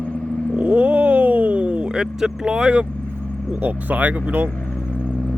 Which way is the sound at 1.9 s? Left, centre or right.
Centre.